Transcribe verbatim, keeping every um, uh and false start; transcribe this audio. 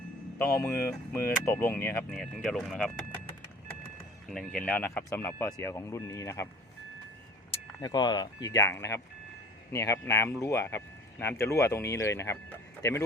ต้องเอามือมือตบลงอย่างนี้ครับเนี่ยถึงจะลงนะครับ หนึ่งเห็นแล้วนะครับสำหรับข้อเสียของรุ่นนี้นะครับ แล้วก็อีกอย่างนะครับ เนี่ยครับน้ำรั่วครับ น้ำจะรั่วตรงนี้เลยนะครับ แต่ไม่รู้